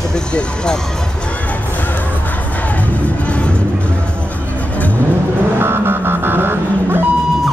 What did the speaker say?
Big gate.